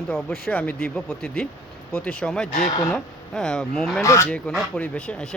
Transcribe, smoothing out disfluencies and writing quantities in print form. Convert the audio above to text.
কিন্তু অবশ্যই আমি দিব প্রতিদিন, প্রতি সময়, যে কোনো মুভমেন্টে, যে কোনো পরিবেশে এসে।